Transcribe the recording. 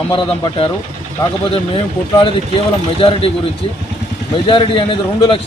బ్రహ్మరథం పట్టారు. కాకపోతే మేము కొట్లాడేది కేవలం మెజారిటీ గురించి. మెజారిటీ అనేది 2 లక్షల.